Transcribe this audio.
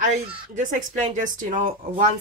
I just explained just, you know, one